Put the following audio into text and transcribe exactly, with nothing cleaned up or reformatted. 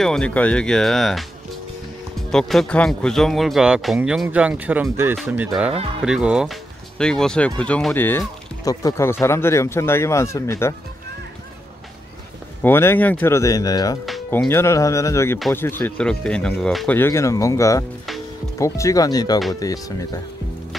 오니까 여기에 독특한 구조물과 공영장처럼 되어 있습니다. 그리고 여기 보세요. 구조물이 독특하고 사람들이 엄청나게 많습니다. 원형 형태로 되어 있네요. 공연을 하면은 여기 보실 수 있도록 되어 있는 것 같고, 여기는 뭔가 복지관이라고 되어 있습니다.